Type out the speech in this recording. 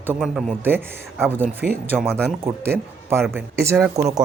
ঘন্টার মধ্যে আবেদন ফি জমাদান করতে পারবেন। এছাড়া কোনো